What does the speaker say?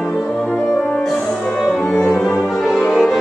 (no speech)